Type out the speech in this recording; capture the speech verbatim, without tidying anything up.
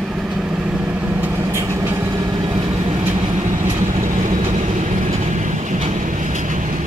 (no speech)